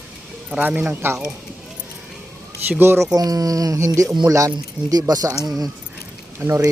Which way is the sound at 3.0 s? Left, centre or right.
Right.